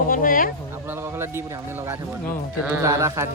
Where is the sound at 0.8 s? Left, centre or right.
Centre.